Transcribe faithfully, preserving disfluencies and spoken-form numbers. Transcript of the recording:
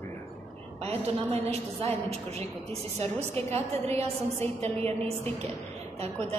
Pa eto, nama je nešto zajedničko, Žiko. Ti si sa ruske katedre, ja sam sa italijanistike. Tako da.